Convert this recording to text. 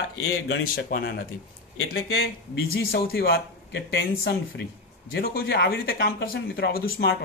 એ ગણી શકવાના નથી. એટલે કે બીજી સૌથી વાત કે ટેન્શન ફ્રી. જે લોકો જે આવી રીતે કામ કરશે ને મિત્રો, આ બધું સ્માર્ટ.